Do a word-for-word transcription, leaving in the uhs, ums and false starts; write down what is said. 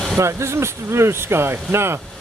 Right, this is Mister Blue Sky. Now,